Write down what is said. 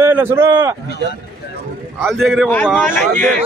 लसरो माल देख रे बाबा, माल देख.